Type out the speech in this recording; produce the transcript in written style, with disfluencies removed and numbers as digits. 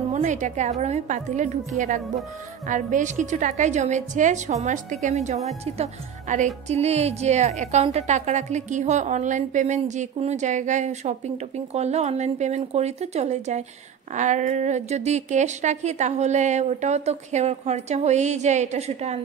না, এটাকে আবার আমি পাতিলে ঢুকিয়ে রাখবো। আর বেশ কিছু টাকাই জমেছে, 6 মাস থেকে আমি জমাচ্ছি তো। আর অ্যাকচুয়ালি এই যে অ্যাকাউন্টে টাকা রাখলে কি হয়, অনলাইন পেমেন্ট যে কোনো জায়গায় শপিং টপিং করলে অনলাইন পেমেন্ট করি তো চলে যায়। আর যদি ক্যাশ রাখি তাহলে ওটাও তো খরচা হয়েই যায় এটা সেটা।